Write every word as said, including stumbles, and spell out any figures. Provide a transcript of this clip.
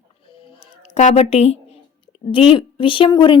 కాబట్టి ఈ విషయం గురించి.